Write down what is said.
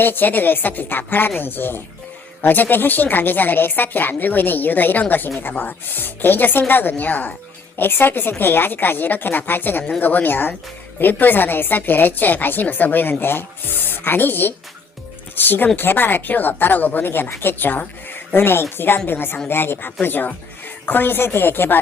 왜 쟤들 XRP를 다 팔았는지. 어쨌든 핵심 관계자들이 XRP를 안 들고 있는 이유도 이런 것입니다. 뭐 개인적 생각은요. XRP 생태계 아직까지 이렇게나 발전이 없는 거 보면 리플사는 XRP 레저에 관심이 없어 보이는데 아니지. 지금 개발할 필요가 없다라고 보는 게 맞겠죠. 은행, 기관 등을 상대하기 바쁘죠. 코인 생태계 개발.